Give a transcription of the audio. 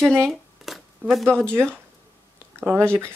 Votre bordure. Alors là j'ai